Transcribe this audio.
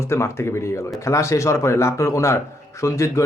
মাঠ থেকে বেরিয়ে গেল। খেলা শেষ হওয়ার পরে লখনৌর ওনার সঞ্জিত।